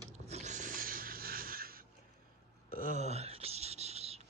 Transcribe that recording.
Ugh.